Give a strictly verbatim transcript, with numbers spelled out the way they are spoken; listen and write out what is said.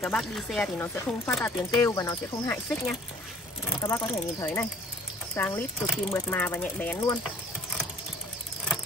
Các bác đi xe thì nó sẽ không phát ra tiếng kêu và nó sẽ không hại xích nha. Các bác có thể nhìn thấy này, sang lít cực kỳ mượt mà và nhạy bén luôn.